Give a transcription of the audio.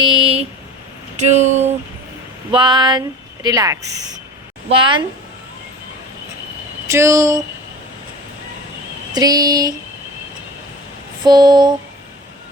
3, 2, 1, relax. 1, 2, 3, 4.